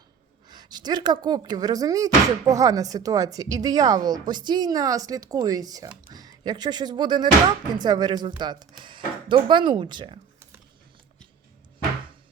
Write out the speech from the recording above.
Четвірка кубків. Ви розумієте, що погана ситуація? І диявол постійно слідкується. Якщо щось буде не так, кінцевий результат, довбануть же.